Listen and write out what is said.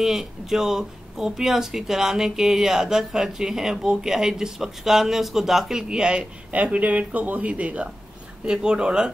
जो कॉपियाँ उसकी कराने के या अदर खर्चे हैं वो क्या है, जिस पक्षकार ने उसको दाखिल किया है एफिडेविट को वो ही देगा, ये कोर्ट ऑर्डर।